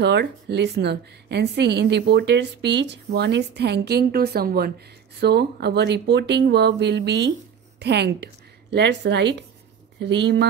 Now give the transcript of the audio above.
Third listener. And see, in reported speech, one is thanking to someone. So our reporting verb will be thanked. Let's write. Reema.